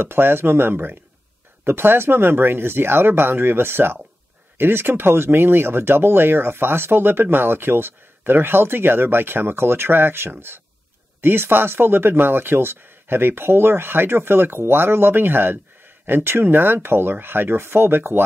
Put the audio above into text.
The plasma membrane. The plasma membrane is the outer boundary of a cell. It is composed mainly of a double layer of phospholipid molecules that are held together by chemical attractions. These phospholipid molecules have a polar hydrophilic water-loving head and two nonpolar hydrophobic